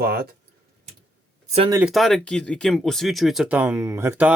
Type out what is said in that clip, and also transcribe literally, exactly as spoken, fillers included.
Вт. Це не ліхтарик, яким освічується там гектар.